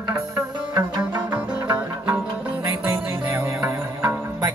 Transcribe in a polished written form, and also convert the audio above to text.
Nay tên lèo bạch.